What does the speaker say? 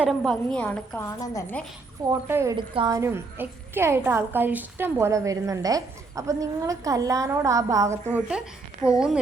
തരം ഭംഗിയാണ് കാണാൻ തന്നെ. ഫോട്ടോ എടുക്കാനും ഒക്കെ ആയിട്ട് ആൾക്കാർ ഇഷ്ടം പോലെ വരുന്നുണ്ട്. അപ്പോൾ നിങ്ങൾ കല്ലാനോട് ആ ഭാഗത്തോട്ട് പോകുന്നുണ്ട്.